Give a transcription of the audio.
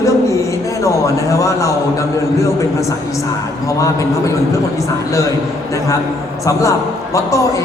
เรื่องนี้แน่นอนนะฮะว่าเราดำเนินเรื่องเป็นภาษาอีสาน เพราะว่าเป็นภาพยนตร์เพื่อคนอีสานเลยนะครับสำหรับลอตโต้เอง